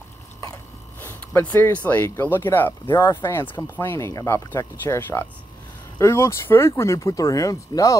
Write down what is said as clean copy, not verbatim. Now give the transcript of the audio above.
But seriously, go look it up. There are fans complaining about protected chair shots. It looks fake when they put their hands. No,